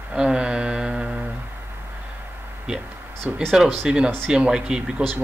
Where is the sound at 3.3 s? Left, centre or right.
Centre.